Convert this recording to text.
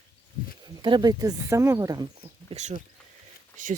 Треба йти з самого ранку, якщо щось.